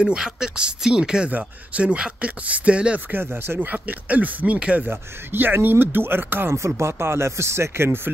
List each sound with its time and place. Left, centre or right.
0.0 s speech: centre
1.3 s speech: right
3.1 s speech: right
4.6 s speech: right
4.8 s speech: right
6.5 s speech: right